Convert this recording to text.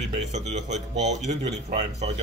Based that they're just like, well, you didn't do any crime, so I guess.